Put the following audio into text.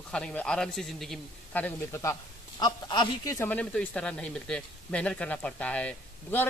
खाने में आराम से ज़िंदगी खाने को मिलता था। अब अभी के ज़माने में तो इस तरह नहीं मिलते, मेहनत करना पड़ता है।